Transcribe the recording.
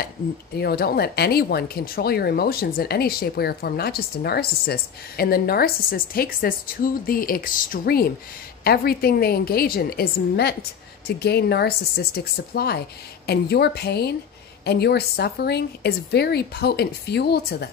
You know, don't let anyone control your emotions in any shape, way, or form, not just a narcissist. And the narcissist takes this to the extreme. Everything they engage in is meant to gain narcissistic supply. And your pain and your suffering is very potent fuel to them.